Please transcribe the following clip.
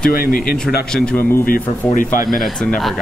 Doing the introduction to a movie for 45 minutes and never got.